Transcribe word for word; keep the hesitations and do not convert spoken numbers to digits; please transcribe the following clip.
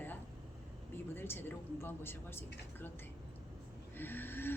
미분을 제대로 공부한 것이라고 할 수 있다. 그렇대.